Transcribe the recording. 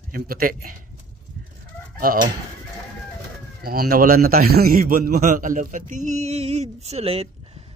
Yung puti. Oo. Mukhang nawalan na tayo ng ibon, mga kalapatid. Sulit.